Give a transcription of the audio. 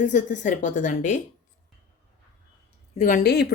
వస్తే సరిపోతుందండి. ఇదిగోండి, ఇప్పుడు.